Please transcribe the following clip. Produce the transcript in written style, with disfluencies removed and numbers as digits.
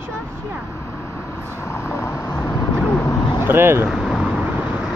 Três.